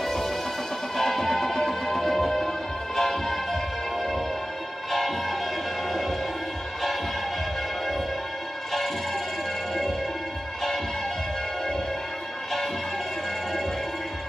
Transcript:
(no speech)